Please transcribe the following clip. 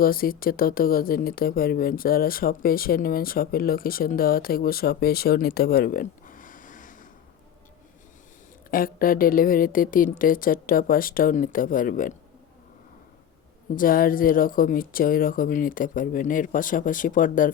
গজ ইচ্ছে তত গজে নিতে পারবেন। যারা শপে এসে নেবেন, শপের লোকেশন দেওয়া থাকবে, শপে এসেও নিতে পারবেন। একটা ডেলিভারিতে তিনটে, চারটা, পাঁচটাও নিতে পারবেন। যার যেরকম ইচ্ছা ওই রকমই নিতে পারবেন। এর পাশাপাশি পর্দার।